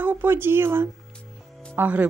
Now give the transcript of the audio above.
Поділа. А гриб.